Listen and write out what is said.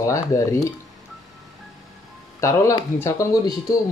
Dari taruhlah misalkan gue di situ.